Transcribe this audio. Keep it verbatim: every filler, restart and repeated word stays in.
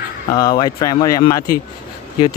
White primer यहाँ माथि यो।